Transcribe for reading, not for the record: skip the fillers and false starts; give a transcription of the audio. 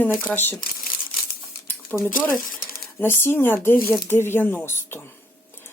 Найкращі помідори. Насіння 9,90.